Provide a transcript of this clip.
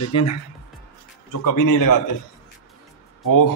लेकिन जो कभी नहीं लगाते वो।